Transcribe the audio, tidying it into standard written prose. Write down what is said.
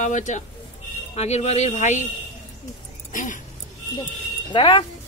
বাবাটা আগের বারের ভাই। দাঁড়া।